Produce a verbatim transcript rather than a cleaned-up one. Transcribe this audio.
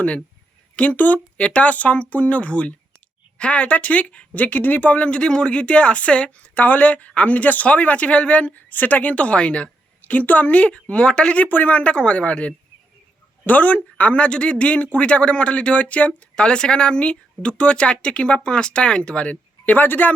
শোনেন, কিন্তু এটা সম্পূর্ণ ভুল। হ্যাঁ, এটা ঠিক যে কিডনি প্রবলেম যদি মুরগিতে আসে তাহলে আপনি যে সবই বাঁচিয়ে ফেলবেন সেটা কিন্তু হয় না, কিন্তু আপনি মর্টালিটির পরিমাণটা কমাতে পারবেন। ধরুন আপনার যদি দিন কুড়িটা করে মর্টালিটি হচ্ছে, তাহলে সেখানে আপনি দুটো, চারটে কিংবা পাঁচটায় আনতে পারেন। এবার যদি।